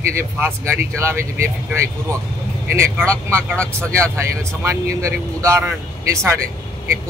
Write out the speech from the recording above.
કે જે ફાસ્ટ ગાડી ચલાવે છે બેફિકરાઈપૂર્વક, એને કડકમાં કડક સજા થાય અને સમાજની અંદર એવું ઉદાહરણ બેસાડે કે.